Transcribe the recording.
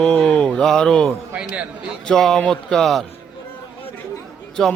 ও দারুণ, চমৎকার।